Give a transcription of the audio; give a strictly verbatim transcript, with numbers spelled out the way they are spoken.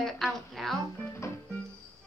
Out now.